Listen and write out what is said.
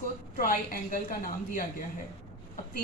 को try angle का नाम दिया गया है। अब तीन।